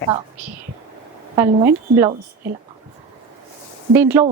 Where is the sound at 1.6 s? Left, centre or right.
Centre.